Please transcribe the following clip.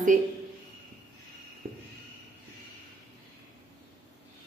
से।